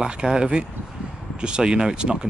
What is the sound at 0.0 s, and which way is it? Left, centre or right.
Speech, centre.